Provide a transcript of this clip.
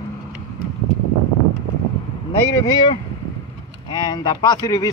Negative here, and the positive is